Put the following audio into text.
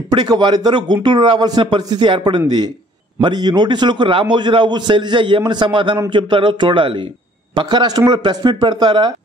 ఇప్పటికి వారిద్దరూ గుంటూరు రావాల్సిన పరిస్థితి ఏర్పడింది. మరి ఈ నోటీసులకు రామోజీరావు, శైలజ ఏమని సమాధానం చెబుతారో చూడాలి. పక్క రాష్ట్రంలో ప్రెస్ మీట్ పెడతారా?